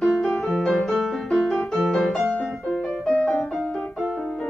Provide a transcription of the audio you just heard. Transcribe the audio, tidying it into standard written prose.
(no speech)